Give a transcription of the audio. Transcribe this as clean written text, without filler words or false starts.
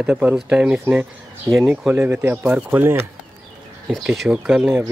पर उस टाइम इसने ये नहीं खोले हुए थे, अब पर खोले हैं, इसके शौक कर लें। अभी।